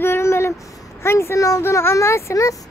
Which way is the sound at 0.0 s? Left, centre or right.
Left.